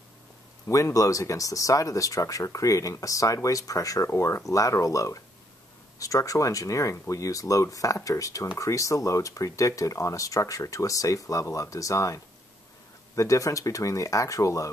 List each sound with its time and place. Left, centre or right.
0.7 s speech: left